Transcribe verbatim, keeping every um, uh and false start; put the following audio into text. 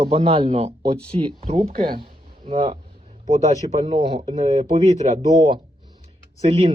Банально, оці трубки на подачі пального не, повітря до циліндра.